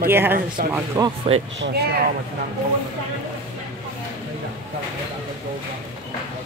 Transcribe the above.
គេហៅស្មល់កហ្វេ។